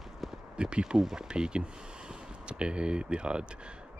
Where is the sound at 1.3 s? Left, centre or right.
Right.